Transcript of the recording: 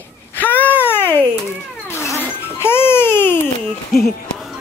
Hi. Hey.